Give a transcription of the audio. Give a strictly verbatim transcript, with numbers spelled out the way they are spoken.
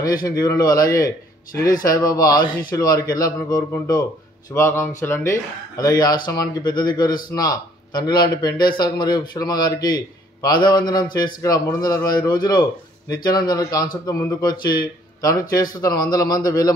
గణేష్ దీవెనలు అలాగే షిరిడి సాయిబాబా ఆశీస్సులు వారికి ఎల్లప్పుడూ కోరుకుంటూ శుభాకాంక్షలు అండి. అలాగే ఆశ్రమానికి పెద్ద దిగ్గరిస్తున్న తండ్రి లాంటి పెంటేశ్వర మరియు పుష్పమ్మ గారికి పాదవందనం చేసి ఇక్కడ మూడు వందల అరవై రోజులు నిత్యానంద కాన్సెప్ట్ ముందుకొచ్చి తను చేస్తూ తన వందల మంది వేల.